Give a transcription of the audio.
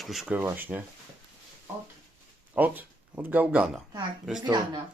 Troszkę właśnie. Od Gaugana. Tak, Jest to wygrana.